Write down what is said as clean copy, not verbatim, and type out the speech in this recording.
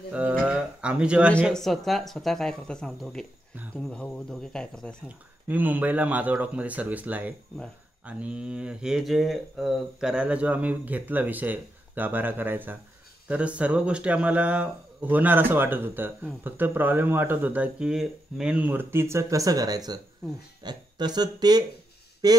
आम्ही जेव्हा हे स्वतः स्वतः काय करता सांगा दोघे, तुम्ही भाऊ दोघे काय करताय सांगा. मी मुंबईला माधव डॉकमध्ये सर्व्हिसला आहे. आणि हे जे करायला जेव्हा आम्ही घेतला विषय गाभारा करायचा, तर सर्व गोष्टी आम्हाला होणार असं वाटत होतं. फक्त प्रॉब्लेम वाटत होता की मेन मूर्तीचं कसं करायचं. तसं ते ते.